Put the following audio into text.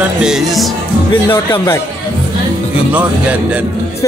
Days will not come back. You will not get that.